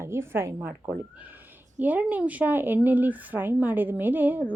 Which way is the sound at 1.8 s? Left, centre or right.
Centre.